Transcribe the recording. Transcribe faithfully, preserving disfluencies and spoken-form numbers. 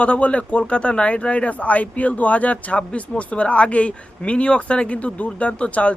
কথা বললে Kolkata night Riders IPL দু হাজার ছাব্বিশ মরশুমের আগেই মিনি অকশানে কিন্তু দুর্দান্ত চাল।